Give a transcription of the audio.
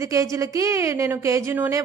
కేజీలకి నేను కేజీ నూనె.